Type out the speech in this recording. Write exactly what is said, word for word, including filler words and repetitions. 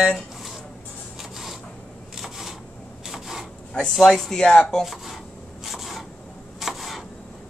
I slice the apple.